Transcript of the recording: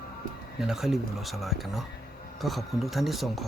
เดี๋ยวเราค่อยรีวิวโรลส์รอยกันเนาะ ก็ขอบคุณทุกท่านที่ส่งของ